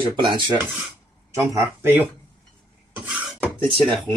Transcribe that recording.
是不难吃，装盘备用。再切点红。